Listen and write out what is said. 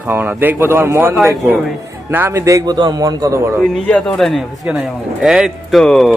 খাও না, দেখবো তোমার মন দেখবো। না আমি দেখবো তোমার মন কত বড়। তুই নিজে এত বড় নেই, ফুচকা নাই আমাকে। এই তো।